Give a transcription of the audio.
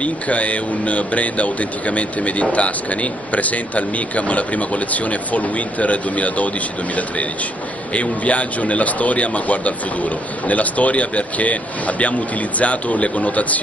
Vinca è un brand autenticamente made in Tuscany, presenta al MICAM la prima collezione Fall Winter 2012-2013. È un viaggio nella storia ma guarda al futuro. Nella storia perché abbiamo utilizzato le connotazioni